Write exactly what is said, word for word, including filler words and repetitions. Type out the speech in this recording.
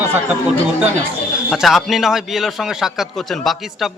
সাক্ষাৎ করতে করতে আমি আসছি। আচ্ছা, আপনি না হয় বিএলওর সঙ্গে সাক্ষাৎ করছেন, বাকি স্টাফ।